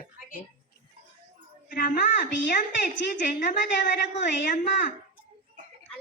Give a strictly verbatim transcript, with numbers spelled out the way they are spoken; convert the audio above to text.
రమా, బియ్యం తెచ్చి జంగమ దేవరకు వేయమ్మా.